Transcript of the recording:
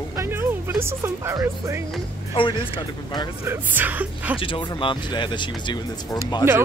I know, but it's just embarrassing. Oh, it is kind of embarrassing. She told her mom today that she was doing this for Modu. No.